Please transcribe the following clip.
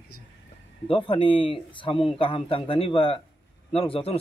Dophani samung kaham tangtani ba norok jotono.